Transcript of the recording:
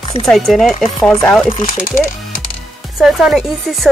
Since I didn't, it falls out if you shake it. So it's on an easy.